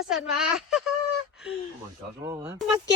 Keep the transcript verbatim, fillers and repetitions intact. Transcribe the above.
สันว่า Oh my God, all them. มาเก็